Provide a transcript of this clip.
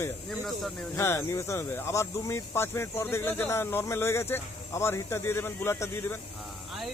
নিম্ন স্তর নেমে। হ্যাঁ, নিম্ন স্তর হবে। আবার 2 মিনিট 5 মিনিট পর দেখলেন যে না নর্মাল হয়ে গেছে, আবার হিটটা দিয়ে দেবেন, বুলারটা দিয়ে দেবেন।